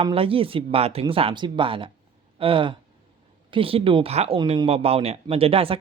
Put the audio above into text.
ำละ20 บาทถึง30 บาทอ่ะ เออ พี่คิดดูพระองค์หนึ่งเบาๆเนี่ยมันจะได้สัก